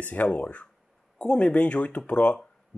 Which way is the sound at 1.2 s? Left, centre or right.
Centre.